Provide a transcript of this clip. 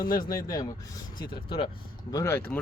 Не знайдемо ці трактора. Вибирайте.